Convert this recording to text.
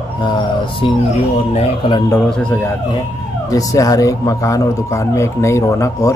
Scenery और नए कैलेंडरों से सजाते हैं, जिससे हर एक मकान और दुकान में एक नई रौनक और।